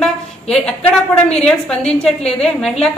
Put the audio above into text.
ఎక్కడా కూడా మీరేం స్పందించట్లేదే. మహిళా.